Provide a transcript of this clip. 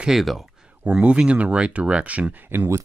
Okay though, we're moving in the right direction, and with